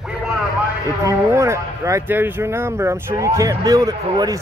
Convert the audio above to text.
If you want it, right there's your number. I'm sure you can't build it for what he's